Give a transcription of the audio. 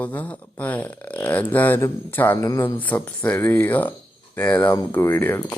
അപ്പം എല്ലാവരും ചാനലൊന്ന് സബ്സ്ക്രൈബ് ചെയ്യുക. നേരെ നമുക്ക് വീഡിയോ.